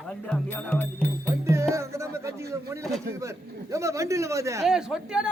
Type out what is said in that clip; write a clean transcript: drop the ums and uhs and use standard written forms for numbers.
வண்டி அங்கேயாடா வருது. வண்டி அங்கதான் கட்சி மொழியில கட்சி பாரு. ஏமா வண்டியில வாது. ஏய் சொட்டியாடா.